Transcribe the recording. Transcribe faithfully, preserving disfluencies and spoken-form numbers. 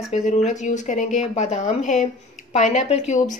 ज़रूरत यूज़ करेंगे। बादाम है, पाइनएप्पल क्यूब्स।